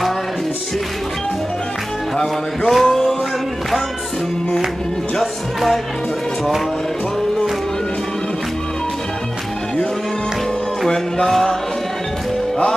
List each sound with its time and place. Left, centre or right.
2.7 s music: centre
5.2 s speech: centre
10.9 s music: left